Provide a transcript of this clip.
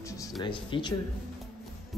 Just a nice feature.